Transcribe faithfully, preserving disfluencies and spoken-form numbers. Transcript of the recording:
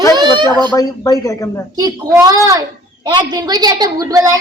ষাট হাজার টাকা বাই বাইক কেমনে? কি কয়, একদিন কইছে একটা ফুটবল।